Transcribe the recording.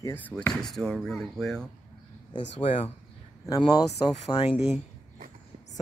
Yes, which is doing really well as well. And I'm also finding